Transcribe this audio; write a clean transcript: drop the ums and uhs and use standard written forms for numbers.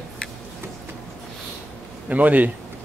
有没有问题？